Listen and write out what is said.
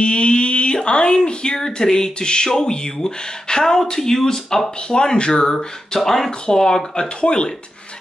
I'm here today to show you how to use a plunger to unclog a toilet.